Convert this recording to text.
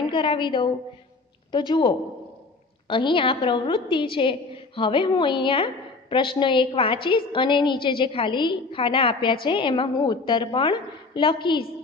કરાવી દઉં. તો જુઓ, અહીં આ પ્રવૃત્તિ છે. હવે હું અહીંયા પ્રશ્ન 1 વાંચીશ અને નીચે જે ખાલી ખાના આપ્યા છે એમાં હું ઉત્તર પણ લખીશ.